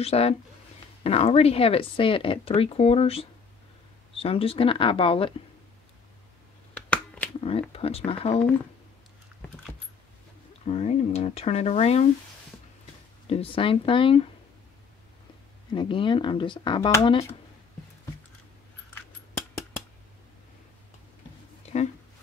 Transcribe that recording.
Side, and I already have it set at 3/4, so I'm just going to eyeball it. All right, punch my hole. All right, I'm going to turn it around, do the same thing, and again, I'm just eyeballing it. Okay.